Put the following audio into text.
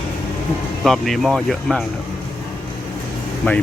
รอบนี้หม้อเยอะมากครับ